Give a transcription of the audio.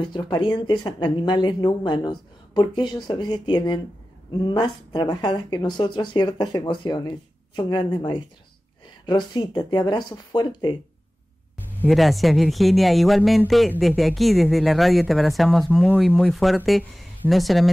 Nuestros parientes animales no humanos, porque ellos a veces tienen más trabajadas que nosotros ciertas emociones. Son grandes maestros. Rosita, te abrazo fuerte. Gracias, Virginia. Igualmente, desde aquí, desde la radio, te abrazamos muy, muy fuerte, no solamente